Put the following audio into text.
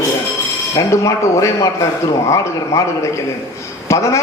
ரெண்டு மாட்டை ஒரே மாட்டில் அறுத்துருவோம், மாடு கிடைக்கலன்னு. 16.